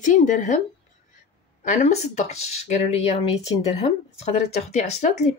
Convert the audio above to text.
200 درهم. أنا ما صدقتش، قالوا لي راه 200 درهم تقدري تاخدي 10 les.